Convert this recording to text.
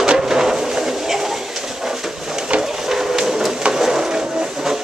Yeah.